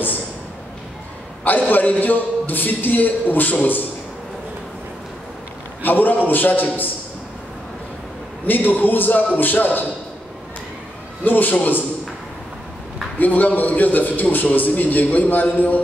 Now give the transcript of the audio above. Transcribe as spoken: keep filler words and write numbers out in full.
Ariko hari ibyo dufitiye ubushobozi, habura ubushake gusa. Niduhuza ubushake n'ubushobozi, iyo uvuga ngo ibyo tudafitiye ubushobozi ni ingengo y'imari, niyo.